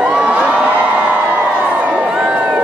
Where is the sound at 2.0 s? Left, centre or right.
Centre.